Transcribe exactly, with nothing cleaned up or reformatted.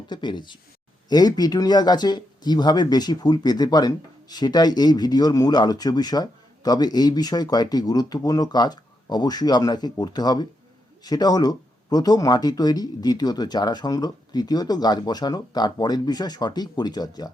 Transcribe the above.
করতে পেরেছি। এই পিটুনিয়া গাছে কিভাবে বেশি ফুল পেতে পারেন সেটাই এই ভিডিওর মূল আলোচ্য বিষয়। তবে এই বিষয়ে কয়েকটি গুরুত্বপূর্ণ কাজ অবশ্যই আপনাকে করতে হবে। সেটা হলো, প্রথম মাটি তৈরি, দ্বিতীয়ত চারা সংগ্রহ, তৃতীয়ত গাছ বসানো, তারপরের বিষয় সঠিক পরিচর্যা।